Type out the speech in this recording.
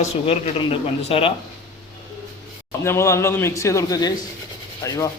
Sugar ഇട്ടിട്ടുണ്ട്, പഞ്ചസാര. അത് നമ്മൾ നല്ലൊന്ന് മിക്സ് ചെയ്ത് കൊടുക്കുക ഗൈസ്. അയ്യോ.